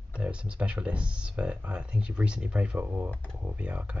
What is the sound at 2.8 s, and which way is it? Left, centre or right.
Speech, right.